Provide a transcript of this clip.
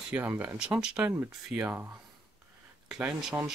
Hier haben wir einen Schornstein mit 4 kleinen Schornsteinen.